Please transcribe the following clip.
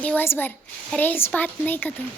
दिवसभर रील्स पाहत नाही का तू?